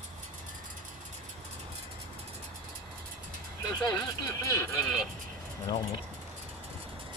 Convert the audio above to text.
Ça sort juste ici, maintenant. Alors on remonte.